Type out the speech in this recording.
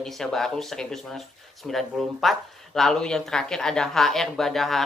Indonesia Baru 1994. Lalu yang terakhir ada HR.